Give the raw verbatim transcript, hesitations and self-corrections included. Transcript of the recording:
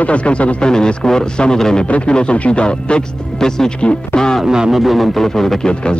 Otázkam sa dostaneme neskôr. Samozrejme, pred chvíľou som čítal text pesničky, má na mobilnom telefóne taký odkaz.